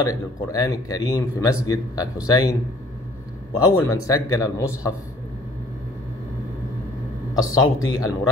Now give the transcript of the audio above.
للقرآن الكريم في مسجد الحسين، وأول من سجل المصحف الصوتي.